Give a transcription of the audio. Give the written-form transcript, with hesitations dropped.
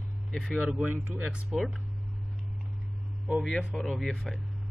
If you are going to export OVF or OVF file.